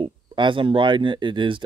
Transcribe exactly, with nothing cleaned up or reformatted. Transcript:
As I'm riding it, it is